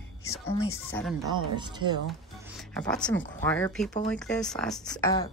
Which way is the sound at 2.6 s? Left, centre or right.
Centre.